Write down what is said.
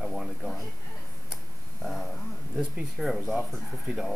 I wanted gone. This piece here, I was offered $50.